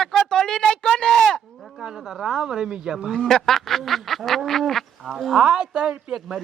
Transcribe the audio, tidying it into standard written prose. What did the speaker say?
ટકો તોડી નાખ્યો ને. ટકાને તો રામ રમી ગયા ભાઈ. આ ત્રણ પેક મારી.